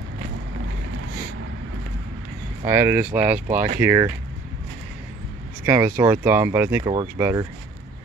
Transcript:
I added this last block here. It's kind of a sore thumb, but I think it works better.